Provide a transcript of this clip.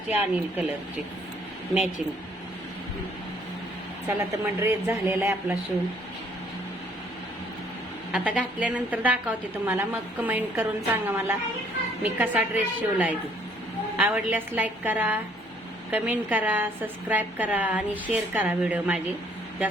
अनिल कलरची मॅचिंग. चला तर मग ड्रेस झालेला आहे आपला शिवून. आता घातल्यानंतर दाखवते तुम्हाला, मग कमेंट करून सांगा मला मी कसा ड्रेस शिवला आहे ते. आवडल्यास लाईक करा, कमेंट करा, सबस्क्राईब करा आणि शेअर करा व्हिडिओ माझे.